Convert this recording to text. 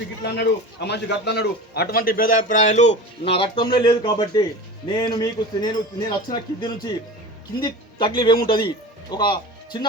గిట్ల అన్నాడు, ఆ మనిషి గట్ల అన్నాడు, అటువంటి భేదాభిప్రాయాలు నా రక్తంలో లేదు. కాబట్టి నేను వచ్చిన కింది నుంచి కింది తగిలి ఏముంటుంది, ఒక చిన్న.